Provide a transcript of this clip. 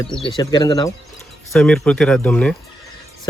शेतकऱ्यांचं नाव? समीर पृथ्वीराज धुमने.